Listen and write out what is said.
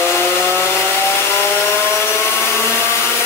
(no speech)